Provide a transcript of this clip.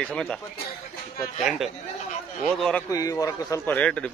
ಸಮೇತ 28. ಹೋದ ವಾರಕ್ಕೂ ಈ ವಾರಕ್ಕೂ ಸ್ವಲ್ಪ ರೇಟ್.